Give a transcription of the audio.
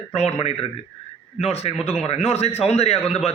Promote பண்ணிட்டு இருக்கு. இன்னொரு சைடு முத்துக்குமரன், இன்னொரு சைடு சௌந்தர்யாவுக்கு வந்து.